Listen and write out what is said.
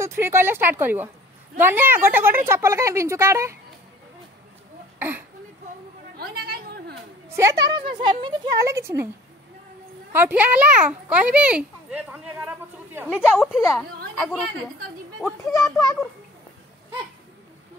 3 କହିଲେ ଷ୍ଟାର୍ଟ କରିବ। ଧନିଆ, ଗୋଟେ ଗୋଟରେ ଚପଲ କାହିଁ ପିନ୍ଧୁଛୁ? କାଢେ। ସେ ତାର ସେମିତି ଠିଆ ହେଲେ କିଛି ନାହିଁ। ହଉ, ଠିଆ ହେଲା, କହିବି। ଲିଜା, ଉଠିଯା ଆଗରୁ, ଉଠିଯା, ଉଠିଯା ତୁ ଆଗରୁ।